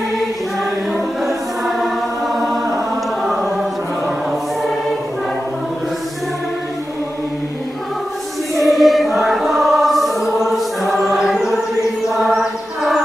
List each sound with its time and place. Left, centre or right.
1.2 s choir: centre
2.7 s chant: centre
8.5 s choir: centre
12.2 s music: centre